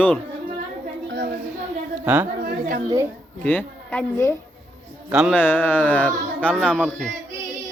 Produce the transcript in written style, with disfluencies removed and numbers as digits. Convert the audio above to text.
হ্যাঁ, কান্দে। কি? কান্দে। কানলে, কানলে আমার কি?